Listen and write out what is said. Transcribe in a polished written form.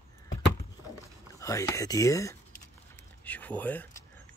هاي الهدية شوفوها.